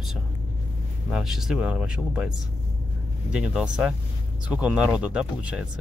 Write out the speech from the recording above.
Все. Наверное, счастливый, наверное, вообще улыбается. День удался. Сколько он народу, да, получается?